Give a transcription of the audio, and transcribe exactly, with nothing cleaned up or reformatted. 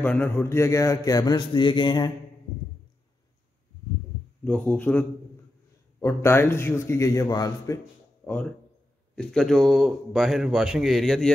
Burner hood दिया गया है, कैबिनेट्स दिए गए हैं दो खूबसूरत, और टाइल्स यूज़ की गई है वाल्स पे। और इसका जो बाहर वॉशिंग एरिया दिया।